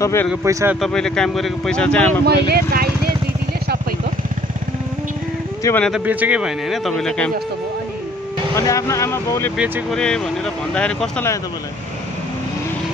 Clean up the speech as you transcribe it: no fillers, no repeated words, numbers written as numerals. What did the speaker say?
तपाईँहरूको पैसा, तपाईँले काम गरेको पैसा चाहिँ आमा मैले, दाइले, दिदीले सबैको। त्यो भने त बेचेकै भएन होइन तपाईँले काम? जस्तो भयो। अनि आफ्नो आमा बाउले बेचेको रे भनेर भन्दाखेरि कस्तो लाग्यो तपाईँलाई?